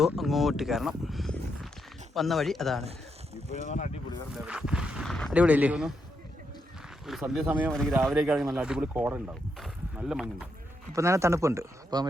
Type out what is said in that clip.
അങ്ങോട്ട് കയറണം. വന്ന വഴി അതാണ്. അടിപൊളിയല്ലേ? ഒരു സന്ധ്യാസമയം അല്ലെങ്കിൽ രാവിലേക്ക് ആണെങ്കിൽ നല്ല അടിപൊളി കോട ഉണ്ടാവും, നല്ല മഞ്ഞുണ്ടാവും. ഇപ്പം നല്ല തണുപ്പുണ്ട്. അപ്പം.